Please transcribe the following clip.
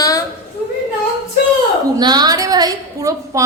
তুমি নামছো? না রে ভাই, পুরো।